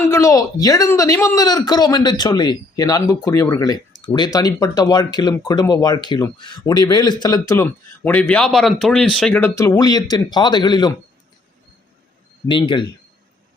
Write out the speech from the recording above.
நாங்களோ எழுந்து நிமிர்ந்து நிற்கிறோம் என்று சொல்லி, என் அன்புக்குரியவர்களே, உடைய தனிப்பட்ட வாழ்க்கையிலும் குடும்ப வாழ்க்கையிலும் உடைய வேலை ஸ்தலத்திலும் உடைய வியாபாரம் தொழில் செய்கிடத்திலும் ஊழியத்தின் பாதைகளிலும் நீங்கள்.